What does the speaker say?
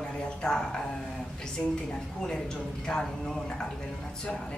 Una realtà presente in alcune regioni d'Italia, non a livello nazionale.